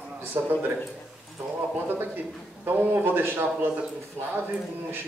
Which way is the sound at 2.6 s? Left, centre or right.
Right.